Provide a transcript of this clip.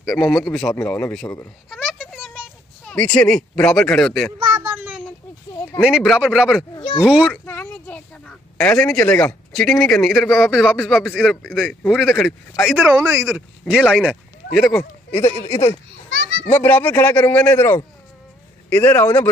मोहम्मद को भी साथ मिलाओ ना, भी सब करो। पीछे नहीं, बराबर खड़े होते हैं। बाबा मैंने पीछे। नहीं नहीं, बराबर बराबर। हूर ऐसे नहीं चलेगा, चीटिंग नहीं करनी। इधर वापस वापस वापस, इधर इधर, हूर इधर खड़ी, इधर आओ ना, इधर ये लाइन है, ये देखो इधर इधर, इधर मैं बराबर खड़ा करूंगा ना, इधर आओ, इधर आओ ना।